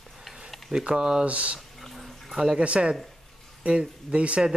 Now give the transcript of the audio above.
Because like I said, they said